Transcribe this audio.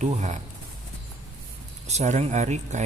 Tuha. Sareng ari.